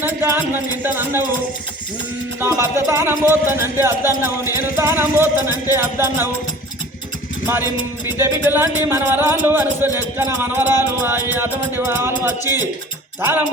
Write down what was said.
అన్నం తింటానన్నావు, నా భర్త తానం పోతానంటే అద్దన్నావు, నేను తానం పోతానంటే అద్దన్నావు. మరి బిడ్డ బిడ్డలాంటి మనవరాలు వరుస లెక్కన మనవరాలు అవి అటువంటి వాళ్ళు వచ్చి తాళం.